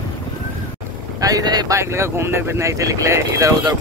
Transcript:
ऐसे बाइक लेकर घूमने फिरने ऐसे निकले इधर उधर।